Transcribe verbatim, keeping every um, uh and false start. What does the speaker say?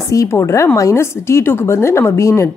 C போடுறேன், minus D டூக்கு வந்து நம்ம பின்னு.